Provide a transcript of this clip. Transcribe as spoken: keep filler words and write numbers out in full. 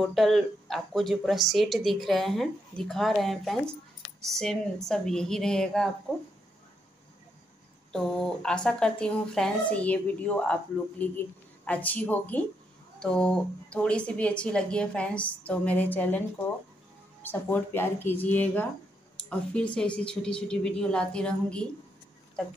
Total आपको जो पूरा सेट दिख रहे हैं, दिखा रहे हैं फ्रेंड्स, सेम सब यही रहेगा आपको। तो आशा करती हूँ फ्रेंड्स ये वीडियो आप लोग के लिए अच्छी होगी। तो थोड़ी सी भी अच्छी लगी है फ्रेंड्स तो मेरे चैनल को सपोर्ट प्यार कीजिएगा और फिर से ऐसी छोटी छोटी वीडियो लाती रहूँगी। तब।